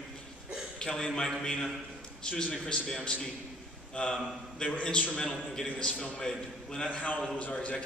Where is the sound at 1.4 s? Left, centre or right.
Centre.